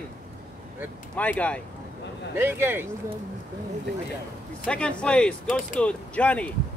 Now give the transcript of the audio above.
My guy. Second place goes to Johnny.